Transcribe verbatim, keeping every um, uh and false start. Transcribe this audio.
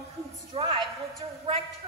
Coots Drive will direct her.